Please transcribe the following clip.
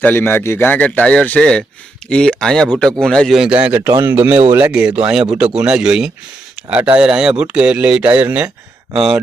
45માં હાકીએ, કારણ કે ટાયર છે એ અહીંયા ભૂટકવું ના જોઈએ, કારણ કે ટર્ન ગમે એવો લાગે તો અહીંયા ભૂટકવું ના જોઈએ. આ ટાયર અહીંયા ભૂટકે એટલે એ ટાયરને.